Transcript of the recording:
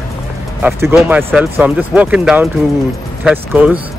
I have to go myself, so I'm just walking down to Tesco's.